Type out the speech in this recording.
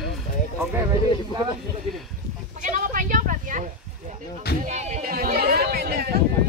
Oke, ready. Sekarang juga gini. Pakai nama panjang berarti ya?